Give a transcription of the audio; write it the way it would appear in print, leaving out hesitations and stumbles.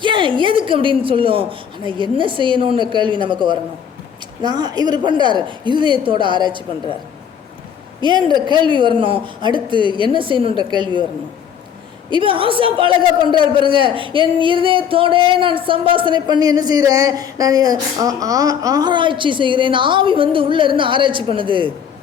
ஏன் எதுக்கு அப்படின்னு சொல்லும். ஆனால் என்ன செய்யணும்னு கேள்வி நமக்கு வரணும். நான் இவர் பண்ணுறாரு, இருதயத்தோட ஆராய்ச்சி பண்ணுறார். ஏன்ற கேள்வி வரணும். அடுத்து என்ன செய்யணுன்ற கேள்வி வரணும். இவன் ஆசாப் அழகாக பண்ணுறாரு பாருங்க. என் இருதயத்தோடே நான் சம்பாஷணை பண்ணி என்ன செய்கிறேன், நான் ஆராய்ச்சி செய்கிறேன். ஆவி வந்து உள்ளே இருந்து ஆராய்ச்சி பண்ணுது.